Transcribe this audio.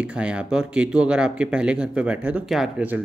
लिखा है यहाँ पे, और केतु अगर आपके पहले घर पे बैठा है तो क्या रिजल्ट।